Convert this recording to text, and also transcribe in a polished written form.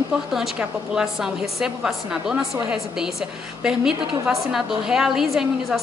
Importante que a população receba o vacinador na sua residência, permita que o vacinador realize a imunização.